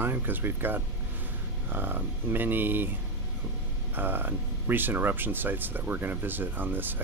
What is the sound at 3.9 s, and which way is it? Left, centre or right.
Speech, right.